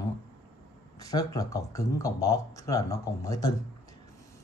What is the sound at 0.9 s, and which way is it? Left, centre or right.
Speech, centre.